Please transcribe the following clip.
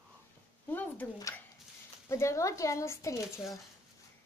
Но вдруг по дороге она встретила.